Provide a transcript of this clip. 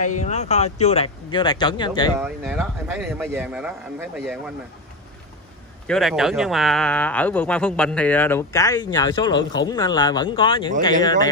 Cây nó chưa đạt chuẩn nha anh chị. Rồi, nè đó, em thấy này mai vàng nè đó, anh thấy mai vàng của anh nè. Chưa đạt chuẩn nhưng mà ở vườn mai Phương Bình thì được cái nhờ số lượng khủng nên là vẫn có những cây đẹp.